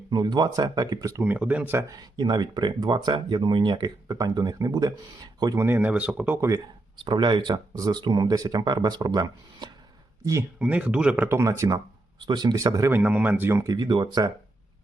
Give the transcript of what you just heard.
0,2C, так і при струмі 1C, і навіть при 2C, я думаю, ніяких питань до них не буде. Хоч вони не високотокові, справляються з струмом 10 А без проблем. І в них дуже притомна ціна. 170 гривень на момент зйомки відео — це.